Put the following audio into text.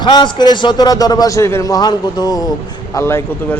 খাস করে সতরা দরবার শরীফের মহান কুতুব, আল্লাহ কুতুবের।